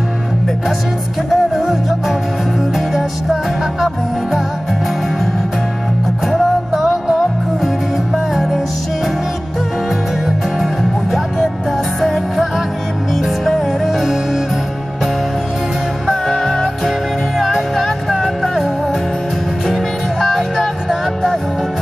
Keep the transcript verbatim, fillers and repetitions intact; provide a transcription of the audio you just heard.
寝かしつけるように降り出した雨が心の奥にまで染みて、ぼやけた世界見つめる。今君に会いたくなったよ、君に会いたくなったよ。